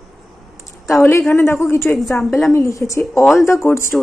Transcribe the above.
তাহলে এখানে দেখো কিছু এক্সাম্পল আমি লিখেছি। All the good.